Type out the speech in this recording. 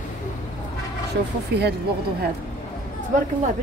شوفوا في هذا البوغدو هذا تبارك الله.